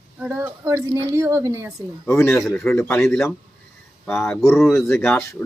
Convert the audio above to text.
ওটা অরিজিনালি অভিনয় আছিল। অভিনয় আছিল। শরীরে পানি দিলাম বা গরুর যে ঘাস।